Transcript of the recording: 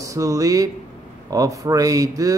Asleep, afraid,